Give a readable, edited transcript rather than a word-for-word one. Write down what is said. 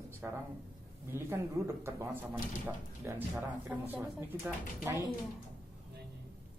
Sekarang Billy kan dulu deket banget sama Nikita dan sekarang akhirnya musuhan. Sama siapa? Nikita, Nyai. Oh, iya.